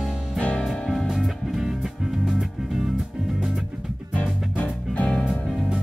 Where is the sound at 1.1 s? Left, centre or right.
Centre.